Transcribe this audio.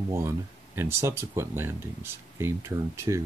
1 and subsequent landings, game turn 2.